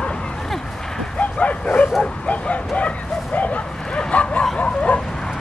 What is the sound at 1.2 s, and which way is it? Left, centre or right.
Bow-wow, left.